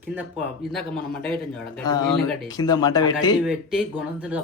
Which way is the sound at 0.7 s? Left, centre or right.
Centre.